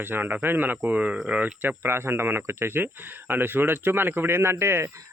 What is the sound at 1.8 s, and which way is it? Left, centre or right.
Speech, right.